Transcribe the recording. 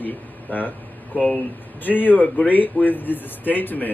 Tá? Com "Do you agree with this statement?"